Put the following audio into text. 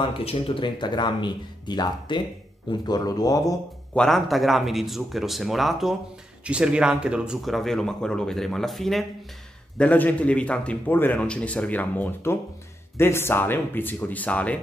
Anche 130 grammi di latte, un tuorlo d'uovo, 40 grammi di zucchero semolato, ci servirà anche dello zucchero a velo, ma quello lo vedremo alla fine, dell'agente lievitante in polvere, non ce ne servirà molto, del sale, un pizzico di sale.